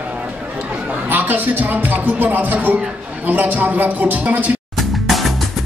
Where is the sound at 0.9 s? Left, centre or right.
Right.